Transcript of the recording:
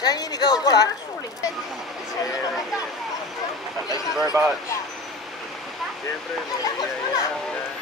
江一，你给我过来。 Thank you very much.